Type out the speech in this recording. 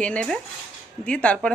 খেয়ে নেবে, দিয়ে তারপরে।